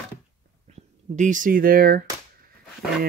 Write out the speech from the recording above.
DC there.